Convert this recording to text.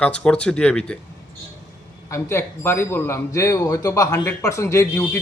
কাজ করছে ডিআইবিতে? আমি তো একবারই বললাম যে হয়তো বা 100% যে ডিউটি।